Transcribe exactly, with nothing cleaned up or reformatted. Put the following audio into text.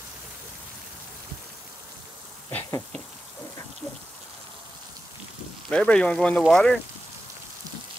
Baby, you wanna go in the water?